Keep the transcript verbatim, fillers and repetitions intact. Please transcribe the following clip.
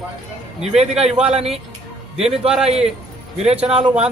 నివేదిక ఇవ్వాలని, దేని ద్వారా ఈ విరేచనాలు.